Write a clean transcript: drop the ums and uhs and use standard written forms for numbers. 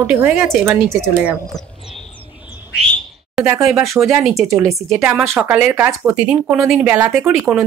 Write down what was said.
হয়ে গেছে, এবার নিচে চলে যাব। তো দেখো এবার সোজা নিচে চলে এসেছি, যেটা আমার সকালের কাজ। প্রতিদিন কোনো দিন বেলাতে করি, কোনো।